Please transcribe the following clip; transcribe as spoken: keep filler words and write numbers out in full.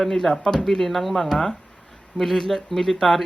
Nila pambili ng mga military.